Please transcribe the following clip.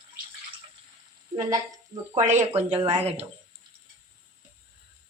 நல்லா குழைய கொஞ்சம் வேகட்டும்.